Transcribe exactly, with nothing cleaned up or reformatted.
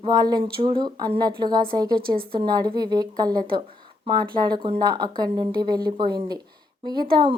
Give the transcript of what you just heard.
వాళ్ళని చూడు అన్నట్లుగా సైగ చేస్తున్నాడు వివేక్ కళ్ళతో. మాట్లాడకుండా అక్కడి నుండి వెళ్ళిపోయింది. మిగతా.